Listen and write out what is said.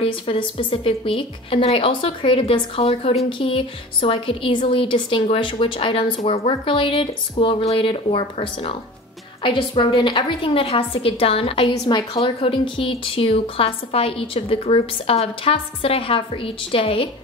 For this specific week. And then I also created this color coding key so I could easily distinguish which items were work related, school related, or personal. I just wrote in everything that has to get done. I used my color coding key to classify each of the groups of tasks that I have for each day.